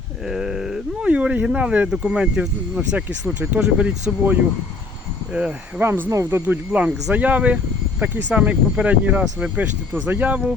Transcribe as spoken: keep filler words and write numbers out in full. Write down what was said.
Е, Ну і оригінали документів на всякий случай теж беріть з собою. Е, Вам знов дадуть бланк заяви, такий самий, як попередній раз. Ви пишете ту заяву.